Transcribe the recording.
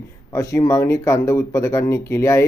अशी मागणी कांदा उत्पादकांनी केली आहे.